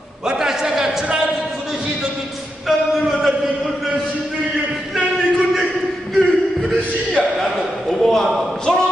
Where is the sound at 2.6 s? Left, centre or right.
Centre.